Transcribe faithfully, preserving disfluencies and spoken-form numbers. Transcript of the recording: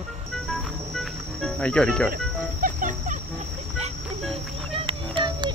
あ、いけるいける。